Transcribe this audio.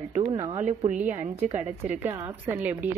To 4.5 கிடச்சிருக்கு. ஆப்ஷனில் எப்படி?